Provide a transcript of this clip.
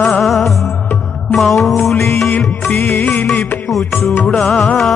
മൗലിയിൽ പീലിപ്പു ചൂടാ.